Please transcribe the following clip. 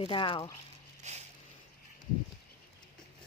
ดาว